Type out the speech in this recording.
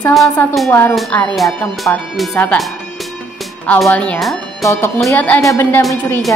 Salah satu warung area tempat wisata. Awalnya, Totok melihat ada benda mencurigakan.